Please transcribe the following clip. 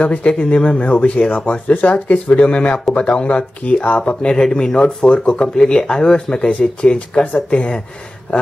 Take Hindi में मैं हूं अभिषेक आपका। दोस्तों आज के इस वीडियो में मैं आपको बताऊंगा कि आप अपने Redmi Note 4 को कम्प्लीटली iOS में कैसे चेंज कर सकते हैं।